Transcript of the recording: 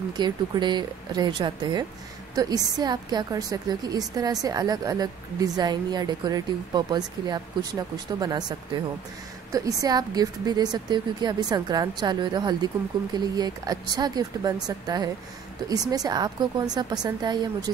के टुकड़े रह जाते हैं। तो इससे आप क्या कर सकते हो कि इस तरह से अलग अलग डिज़ाइन या डेकोरेटिव पर्पज़ के लिए आप कुछ ना कुछ तो बना सकते हो। तो इसे आप गिफ्ट भी दे सकते हो, क्योंकि अभी संक्रांत चालू है तो हल्दी कुमकुम के लिए ये एक अच्छा गिफ्ट बन सकता है। तो इसमें से आपको कौन सा पसंद आया ये मुझे।